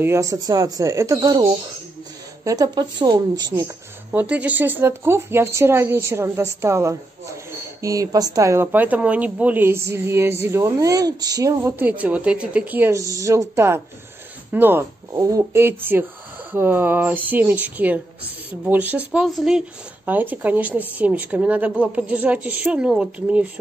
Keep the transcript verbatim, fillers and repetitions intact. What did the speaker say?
И ассоциация. Это горох, это подсолнечник. Вот эти шесть лотков я вчера вечером достала и поставила. Поэтому они более зеленые, чем вот эти. Вот эти такие желта. Но у этих э, семечки больше сползли, а эти, конечно, с семечками. Надо было подержать еще, но вот мне все.